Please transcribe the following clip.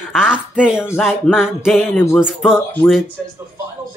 I felt like my daddy was fucked with.